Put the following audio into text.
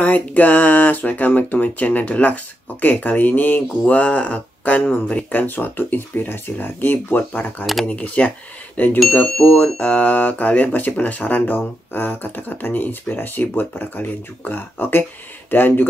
Alright guys, welcome back to my channel Deluxe. Oke, kali ini gua akan memberikan suatu inspirasi lagi buat para kalian nih guys ya. Dan juga pun kalian pasti penasaran dong kata-katanya inspirasi buat para kalian juga. Oke, dan juga.